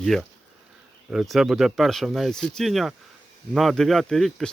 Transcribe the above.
Є. Це буде перше в неї цвітіння. На дев'ятий рік після.